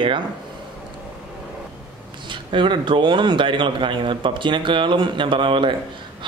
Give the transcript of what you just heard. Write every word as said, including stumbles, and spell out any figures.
ഇവിടെ ഡ്രോണും കാര്യങ്ങളൊക്കെ കാണിക്കുന്നത് പബ്ജിനേക്കാളും ഞാൻ പറഞ്ഞ പോലെ.